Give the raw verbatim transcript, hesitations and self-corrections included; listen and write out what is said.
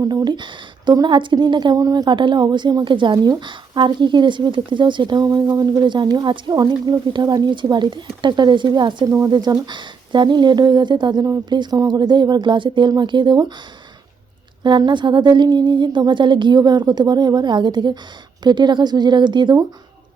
মোটামুটি। তোমরা আজকের দিনটা কেমনভাবে কাটালে অবশ্যই আমাকে জানিও। আর কী কী রেসিপি দেখতে চাও সেটাও আমাকে কমেন্ট করে জানিও। আজকে অনেকগুলো পিঠা বানিয়েছি বাড়িতে, একটা একটা রেসিপি আসছে তোমাদের জন্য। জানি লেট হয়ে গেছে, তার জন্য আমি প্লিজ ক্ষমা করে দিও। এবার গ্লাসে তেল মাখিয়ে দেবো। রান্না সাদা তেলই নিয়ে নিয়েছি, তোমরা চাইলে ঘিও ব্যবহার করতে পারো। এবার আগে থেকে ফেটিয়ে রাখা সুজিটাকে দিয়ে দেবো।